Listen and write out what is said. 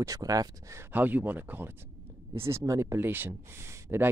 Witchcraft, how you want to call it. This is manipulation that I